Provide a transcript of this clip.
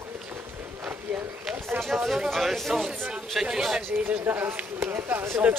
Ale są przecież. Tak, że jedziesz do Austrii, nie? Czy do